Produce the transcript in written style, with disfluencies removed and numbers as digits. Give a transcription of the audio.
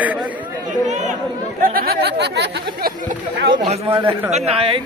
बहुत स्मार्ट है।